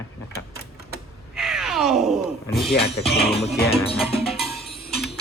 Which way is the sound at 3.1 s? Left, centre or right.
Left.